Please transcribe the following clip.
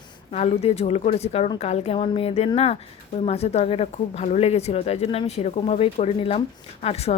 আলু দিয়ে ঝোল করেছি, কারণ কালকে আমার মেয়েদের না ওই মাছের তরকারিটা খুব ভালো লেগেছিলো, তাই জন্য আমি সেরকমভাবেই করে নিলাম। আর।